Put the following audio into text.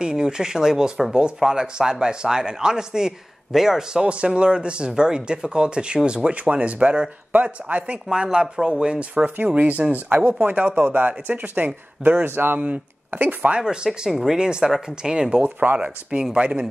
The nutrition labels for both products side by side, and honestly, they are so similar. This is very difficult to choose which one is better, but I think MindLab Pro wins for a few reasons. I will point out though that it's interesting, there's I think 5 or 6 ingredients that are contained in both products, being vitamin